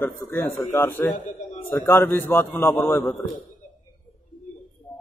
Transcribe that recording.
कर चुके हैं सरकार से, सरकार भी इस बात में लापरवाही बरत रही है।